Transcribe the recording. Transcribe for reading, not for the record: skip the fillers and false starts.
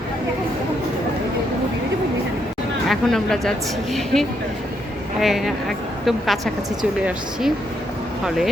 এখন আমরা যাচ্ছি, একদম কাছাকাছি চলে আসছি হলে।